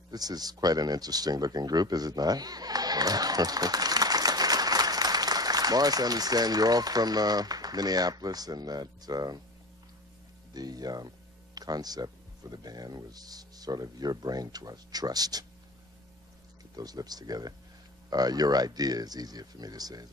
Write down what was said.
This is quite an interesting looking group, is it not? Morris, I understand you're all from Minneapolis, and that the concept for the band was sort of your brain trust. Get those lips together. Your idea is easier for me to say.